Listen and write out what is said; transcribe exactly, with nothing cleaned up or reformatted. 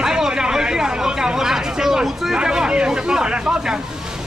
来五只飞机啊，五只五只，五只一千块，五只啊，包钱。